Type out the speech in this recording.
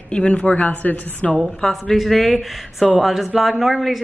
Even forecasted to snow possibly today, so I'll just vlog normally.